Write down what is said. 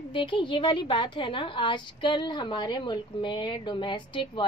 देखिए, ये वाली बात है ना, आजकल हमारे मुल्क में डोमेस्टिक।